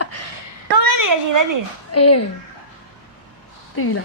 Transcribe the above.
ကောင်းလေးနေရှိလဲနေ အေးသိပြီလား။